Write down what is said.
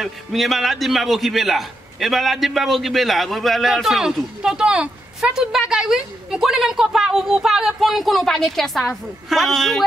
M gen maladi m ap okipe la. E maladi m ap okipe la. Mwen pral al fè wout ou. Tonton, tonton, fè tout bagay wi. M konnen menm ke ou pa reponn, m konnen ou pa gen kè sa vre. W ap joure.